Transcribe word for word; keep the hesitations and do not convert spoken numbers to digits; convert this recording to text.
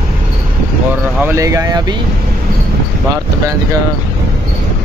और हम ले गए हैं अभी भारत बेंज का।